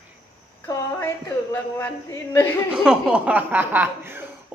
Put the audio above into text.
ขอให้ถูกรางวัลที่หนึ่ง